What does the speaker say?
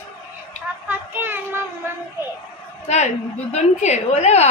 পাপাকে আর মাম্মামকে। তাই দুজনকে? ওলে।